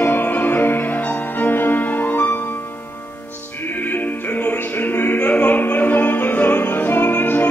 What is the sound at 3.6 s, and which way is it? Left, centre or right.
Music, left.